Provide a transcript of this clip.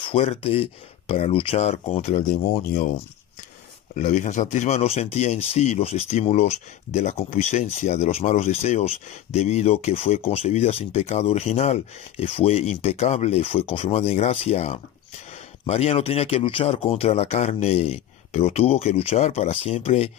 fuerte para luchar contra el demonio. La Virgen Santísima no sentía en sí los estímulos de la concupiscencia, de los malos deseos, debido que fue concebida sin pecado original, y fue impecable, fue confirmada en gracia. María no tenía que luchar contra la carne, pero tuvo que luchar para siempre.